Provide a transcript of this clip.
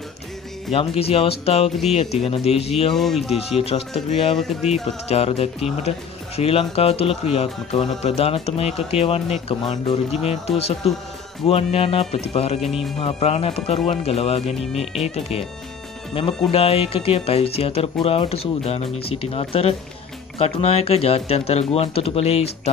යම්කිසි අවස්ථාවකදී ඇතිවන දේශීය හෝ විදේශීය ත්‍රස්ත ක්‍රියාවකදී ප්‍රතිචාර දැක්වීමට ශ්‍රී ලංකාව තුළ ක්‍රියාත්මක වන ප්‍රධානතම ඒකකය වන්නේ කමාන්ඩෝ රෙජිමේන්තුව සතු ගුවන් යානා ප්‍රතිපහර ගැනීම හා ප්‍රාණ ඇපකරුවන් ගලවා ගැනීමේ ඒකකය. මෙම කුඩා ඒකකය පැය 24 පුරාවට සූදානමින් සිටින අතර කටුනායක ජාත්‍යන්තර ගුවන් තොටුපළේ.